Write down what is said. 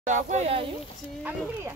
Where are you? I'm here.